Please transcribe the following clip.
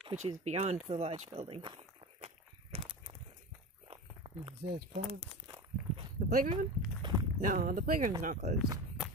Which is beyond the lodge building. Did you say it's closed? The playground? No, the playground's not closed.